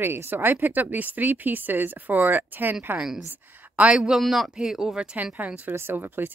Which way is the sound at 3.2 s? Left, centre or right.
Right.